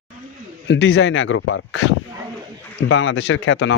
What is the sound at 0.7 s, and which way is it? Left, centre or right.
Speech, left.